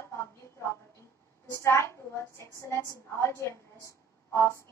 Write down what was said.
Public property, to strive towards excellence in all genres of